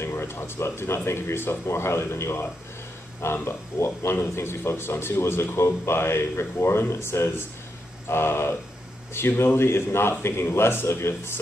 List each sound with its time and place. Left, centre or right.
0.0 s speech: left